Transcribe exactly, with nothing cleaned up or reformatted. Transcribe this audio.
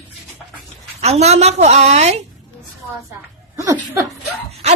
Ang mama ko ay? Chismosa.